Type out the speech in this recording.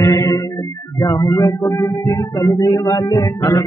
जहाँ हुए गोबिंद सिंह कलरे वाले।